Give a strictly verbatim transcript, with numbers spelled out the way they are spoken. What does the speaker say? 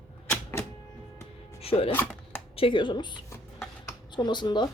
Şöyle çekiyorsunuz. Sonrasında.